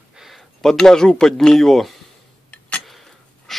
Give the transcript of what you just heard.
Подложу под нее.